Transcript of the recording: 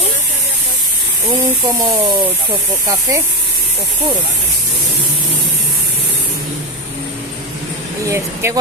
Un como choco café oscuro. Y es que.